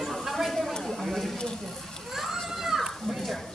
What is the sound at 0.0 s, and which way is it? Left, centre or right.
Chatter, centre.